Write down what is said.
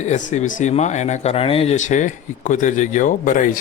એસસીબીસીમાં, એના કારણે જે છે 71 જગ્યાઓ ભરાઈ છે.